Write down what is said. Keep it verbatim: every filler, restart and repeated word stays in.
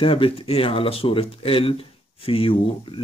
كتابة A على صورة L في U.